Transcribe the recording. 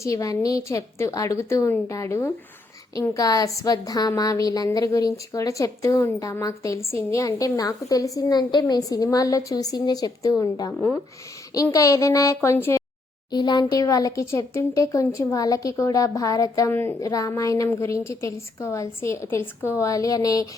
ఇవన్నీ చెప్తూ అడుగుతూ ఉంటాడు. ఇంకా అశ్వత్థామ వీళ్ళందరి గురించి కూడా చెప్తూ ఉంటాం. మాకు తెలిసింది అంటే, నాకు తెలిసిందంటే మేము సినిమాల్లో చూసిందే చెప్తూ ఉంటాము. ఇంకా ఏదైనా కొంచెం ఇలాంటివి వాళ్ళకి చెప్తుంటే కొంచెం వాళ్ళకి కూడా భారతం, రామాయణం గురించి తెలుసుకోవాలి అనే.